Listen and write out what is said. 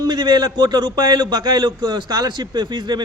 9,000 కోట్ల రూపాయలు బకాయిలు స్కాలర్షిప్ ఫీజు.